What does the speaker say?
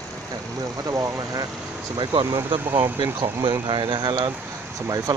แห่งเมืองพัทบองนะฮะสมัยก่อนเมืองพัทบองเป็นของเมืองไทยนะฮะแล้วสมัยฝ